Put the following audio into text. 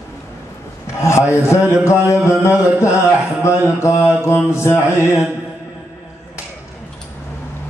حيث القلب مرتاح بلقاكم سعيد.